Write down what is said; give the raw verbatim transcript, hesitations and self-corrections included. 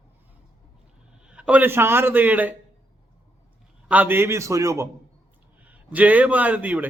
അതുപോലെ ശാരദയുടെ ആ ദേവി സ്വരൂപം, ജയഭാരതിയുടെ.